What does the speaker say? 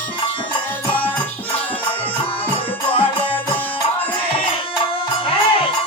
లేదు.